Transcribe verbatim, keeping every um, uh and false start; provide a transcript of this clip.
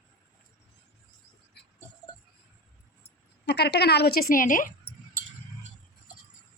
నాకు కరెక్ట్గా నాలుగు వచ్చేసినాయండి.